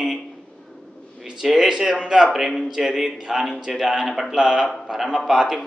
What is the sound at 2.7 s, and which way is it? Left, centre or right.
A man's voice, centre.